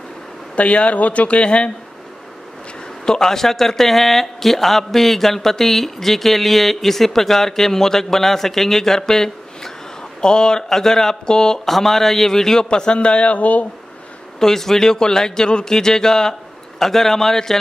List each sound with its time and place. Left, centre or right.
0.6 s speech: left
3.1 s speech: centre
12.6 s speech: left
14.4 s speech: centre